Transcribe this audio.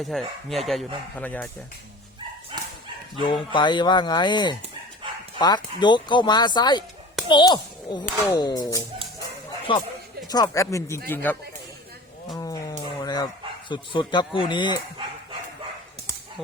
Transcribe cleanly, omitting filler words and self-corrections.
ใช่เมียแกอยู่นั่นภรรยาแก โยงไปว่าไง ปักยกเข้ามาซ้ายโอ้โห ชอบชอบแอดมินจริง ๆ ครับ โอ้นะครับ สุด ๆ ครับคู่นี้